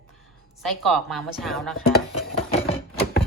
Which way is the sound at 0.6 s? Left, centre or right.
Centre.